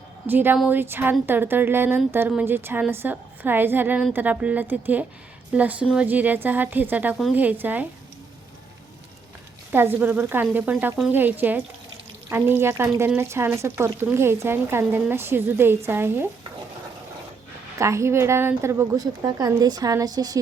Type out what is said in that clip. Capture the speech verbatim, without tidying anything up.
जिरा मोहरी छान तडतडल्यानंतर म्हणजे छान असं फ्राय झाल्यानंतर आपल्याला तिथे लसूण व जिऱ्याचा हा ठेचा टाकून घ्यायचा आहे. त्याचबरोबर कांदे पण टाकून घ्यायचे आहेत आणि या कांद्यांना छान असं परतून घ्यायचं आहे आणि कांद्यांना शिजू द्यायचं आहे. काही वेळानंतर बघू शकता कांदे छान असे शिज.